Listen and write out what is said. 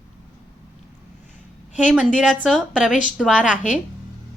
हे मंदिराचं प्रवेशद्वार आहे.